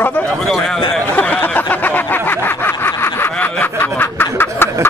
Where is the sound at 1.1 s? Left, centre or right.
Left.